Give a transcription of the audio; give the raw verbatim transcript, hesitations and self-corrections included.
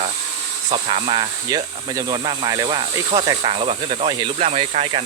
สอบถามมาเยอะเป็นจำนวนมากมายเลยว่าไอ้ข้อแตกต่างระหว่างเครื่องตัดอ้อยเห็นรูปร่างมันคล้ายๆกัน